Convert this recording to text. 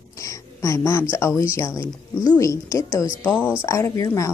My mom's always yelling, "Louie, get those balls out of your mouth."